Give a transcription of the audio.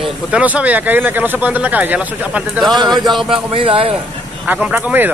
¿Usted no sabía que hay una que no se puede andar en la calle a las 8, a partir de las 8 de la noche? No, yo a comprar comida era. ¿A comprar comida?